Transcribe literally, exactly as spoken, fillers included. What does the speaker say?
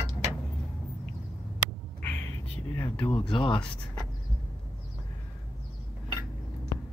She did have dual exhaust.